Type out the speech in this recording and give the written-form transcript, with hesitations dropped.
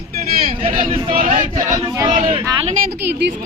వాళ్ళనే ఎందుకు ఇది తీసుకో.